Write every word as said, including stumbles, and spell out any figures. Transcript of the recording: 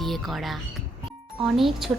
দিয়ে করা। অনেক ছোট।